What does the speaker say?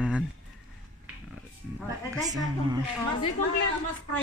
Kasama. Mas.